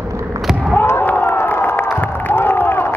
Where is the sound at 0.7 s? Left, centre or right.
Left.